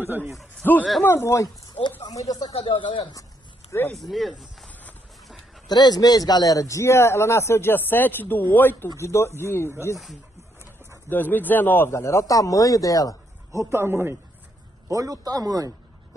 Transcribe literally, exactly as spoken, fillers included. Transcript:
Zeus, come on, boy. Olha o tamanho dessa cadela, galera. Três meses. Três meses, galera. Dia, ela nasceu dia sete do oito de, do, de, de dois mil e dezenove, galera. Olha o tamanho dela. Olha o tamanho. Olha o tamanho.